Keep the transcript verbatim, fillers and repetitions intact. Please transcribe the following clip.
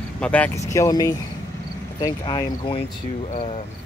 My back is killing me. I think I am going to uh,